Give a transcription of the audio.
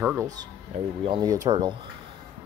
Turtles. We all need a turtle.